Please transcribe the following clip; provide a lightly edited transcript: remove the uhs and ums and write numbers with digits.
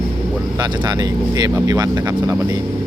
อุบลราชธานีกรุงเทพอภิวัฒน์นะครับสำหรับวันนี้